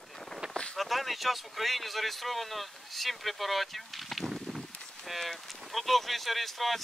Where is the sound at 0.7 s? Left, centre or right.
Centre.